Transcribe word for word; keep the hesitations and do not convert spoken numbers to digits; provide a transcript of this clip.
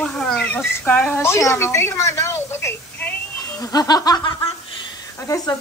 Her, go subscribe to her Oh, you got me channel. thinking my nose. Okay. Hey. Okay, so.